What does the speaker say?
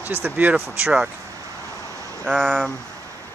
Just a beautiful truck.